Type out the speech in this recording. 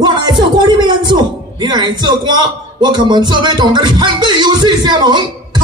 我来做官，你欲按怎？你若会做官，我甘愿做马当，共你牵马游四城门。